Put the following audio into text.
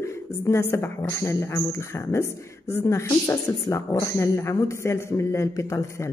زدنا 7 ورحنا للعمود الخامس، زدنا 5 سلسلة ورحنا للعمود الثالث من ال pétale الثالث.